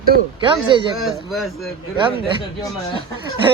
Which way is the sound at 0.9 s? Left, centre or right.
Centre.